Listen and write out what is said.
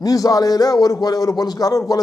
மீசாலையில் ஒரு போலீஸ்காரர் கொலை.